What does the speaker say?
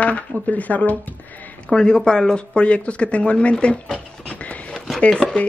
Utilizarlo, como les digo, para los proyectos que tengo en mente.